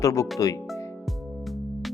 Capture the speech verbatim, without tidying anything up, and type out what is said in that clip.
অন্তর্ভুক্তই।